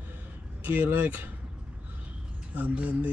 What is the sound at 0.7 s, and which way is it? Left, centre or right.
Speech, right.